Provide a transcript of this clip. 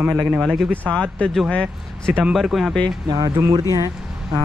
समय लगने वाला है, क्योंकि 7 जो है सितंबर को यहाँ पे जो मूर्तियाँ हैं।